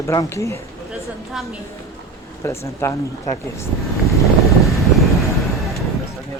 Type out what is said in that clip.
Bramki? Prezentami. Prezentami, tak jest.